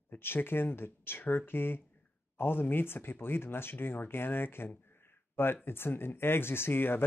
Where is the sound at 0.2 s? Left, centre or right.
Left.